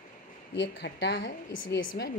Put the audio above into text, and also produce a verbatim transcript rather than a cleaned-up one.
ये खट्टा है इसलिए इसमें।